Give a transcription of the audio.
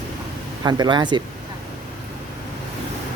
1,850 ค่ะ